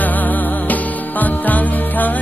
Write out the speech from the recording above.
Patangkai.